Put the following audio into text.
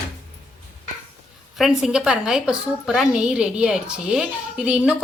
Friends, இங்கே பாருங்கள், இப்போ சூப்பராக நெய் ரெடி ஆயிடுச்சு. இது இன்னும்